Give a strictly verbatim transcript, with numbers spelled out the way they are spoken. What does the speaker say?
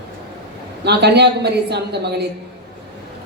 நான் கன்னியாகுமரியை சார்ந்த மகளிர்.